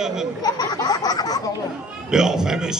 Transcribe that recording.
Mais enfin, monsieur.